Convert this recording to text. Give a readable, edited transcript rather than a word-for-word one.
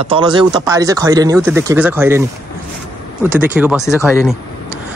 तल चाहिँ उता पारी चाहिँ खैरेनी, उता देखेको चाहिँ खैरेनी, उता देखेको बस्ती चाहिँ खैरेनी।